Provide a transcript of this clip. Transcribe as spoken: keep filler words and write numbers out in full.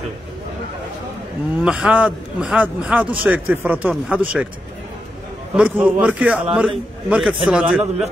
Maxaad maxaad maxaad u sheegtay Faratoon? Maxaad u sheegtay markuu markii mar markaad salaanteen?